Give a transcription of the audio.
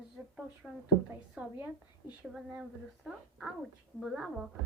Że poszłem tutaj sobie i się walnąłem w lustro. Auć, bolało.